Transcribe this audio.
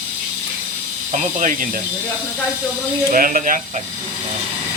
അമ്മ ഇപ്പൊ കഴിക്കണ്ടേ? വേണ്ട, ഞാൻ കഴിക്കും.